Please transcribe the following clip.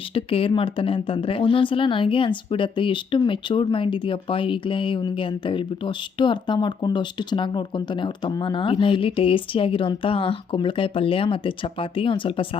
ಎಷ್ಟು ಕೇರ್ ಮಾಡ್ತಾನೆ ಅಂತಂದ್ರೆ ಒಂದೊಂದ್ಸಲ ನನಗೆ ಅನ್ಸ್ಬಿಡತ್ತೆ, ಎಷ್ಟು ಮೆಚೂರ್ಡ್ ಮೈಂಡ್ ಇದೆಯಪ್ಪ ಈಗಲೇ ಇವನಿಗೆ ಅಂತ ಹೇಳ್ಬಿಟ್ಟು. ಅಷ್ಟು ಅರ್ಥ ಮಾಡ್ಕೊಂಡು ಅಷ್ಟು ಚೆನ್ನಾಗಿ ನೋಡ್ಕೊಂತಾನೆ ಅವ್ರ ತಮ್ಮನ. ಇನ್ನು ಇಲ್ಲಿ ಟೇಸ್ಟಿಯಾಗಿರುವಂಥ ಕುಂಬಳಕಾಯಿ ಪಲ್ಯ ಮತ್ತು ಚಪಾತಿ, ಒಂದು ಸ್ವಲ್ಪ.